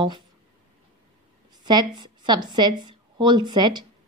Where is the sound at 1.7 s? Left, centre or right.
Centre.